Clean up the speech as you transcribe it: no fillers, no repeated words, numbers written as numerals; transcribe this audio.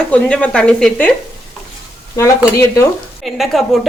கொஞ்சமாக தண்ணி சேர்த்து நல்லா கொதியட்டும். வெண்டைக்காய் போட்டு.